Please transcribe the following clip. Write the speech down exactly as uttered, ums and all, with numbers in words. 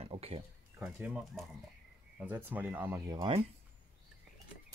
Okay, kein Thema, machen wir. Dann setzen wir den einmal hier rein.